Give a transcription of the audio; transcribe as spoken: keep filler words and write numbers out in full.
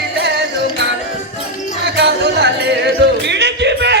లేదు, కలుస్తున్న కదులలేదు. విడిచిపె.